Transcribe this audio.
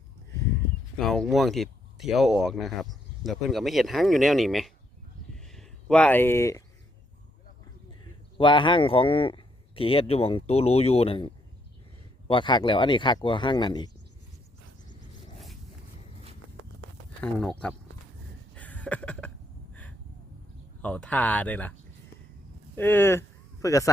เงาม่วงที่เอาออกนะครับ แล้วเพิ่นก็มาเฮ็ดฮังอยู่แนวนี้แหม ว่าฮังของที่เฮ็ดอยู่หม่องตู้รูอยู่นั่น ว่าคักแล้ว อันนี้คักกว่าฮังนั่นอีก ฮังนกครับ เข้าท่าได้ล่ะ เออ เพิ่นก็